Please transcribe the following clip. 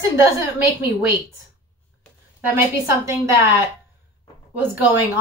Doesn't make me wait. That might be something that was going